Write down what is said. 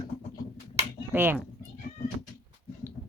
แป้ง